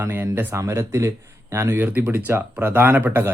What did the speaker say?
എന്റെ സമരത്തിൽ ഞാൻ ഉയർത്തിപ്പിടിച്ച പ്രധാനപ്പെട്ട കാര്യം.